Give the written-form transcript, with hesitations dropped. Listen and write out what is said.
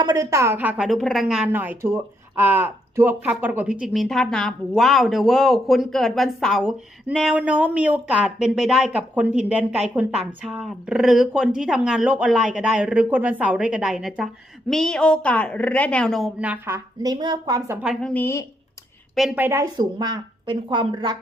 มาดูต่อค่ะ ขอดูพลังงานหน่อย Two of Cups กรกฎพิจิกมีนธาตุน้ำว้าว The World คนเกิดวันเสาร์แนวโน้มมีโอกาสเป็นไปได้กับคนถิ่นแดนไกลคนต่างชาติ หรือคนที่ทำงานโลกออนไลน์ก็ได้ หรือคนวันเสาร์ด้วยก็ได้นะจ๊ะ มีโอกาสและแนวโน้มนะคะ ในเมื่อความสัมพันธ์ครั้งนี้ เป็นไปได้สูงมาก เป็นความรัก